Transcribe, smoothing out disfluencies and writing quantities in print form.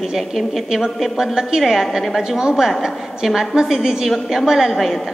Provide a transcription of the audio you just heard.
જાય, કેમ કે તે વખતે પદ લખી રહ્યા હતા અને બાજુમાં ઊભા હતા, જેમ આત્મસિદ્ધિજી વખતે અંબાલાલભાઈ હતા.